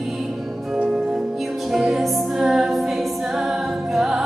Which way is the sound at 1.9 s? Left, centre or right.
Centre.